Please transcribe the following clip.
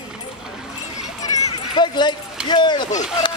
Big leap, beautiful.